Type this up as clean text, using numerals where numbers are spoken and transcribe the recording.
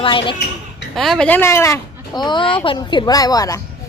ไวเลย ไปจังนางล่ะโอ้เพิ่นขึ้นบ่ได้บ่ล่ะ